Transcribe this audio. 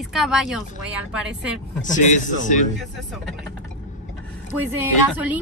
Caballos, güey, al parecer. Sí. ¿Qué es eso, güey? Pues de gasolina.